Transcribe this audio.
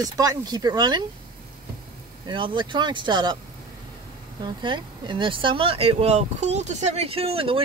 This button, keep it running, and all the electronics start up. Okay, in the summer it will cool to 72, in the winter.